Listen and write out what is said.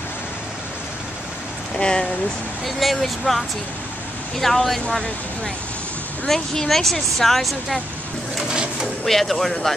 And his name is Bronte. He's always wanted to play. I mean, he makes it sorry sometimes. We had to order lunch.